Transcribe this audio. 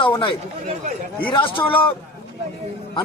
ఉన్నాయి. ఈ రాష్ట్రంలో.